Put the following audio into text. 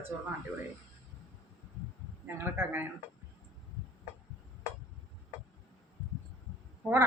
ചോറിന് അടിപൊളിയായി. ഞങ്ങളൊക്കെ അങ്ങനെയാണ്. പോടാ.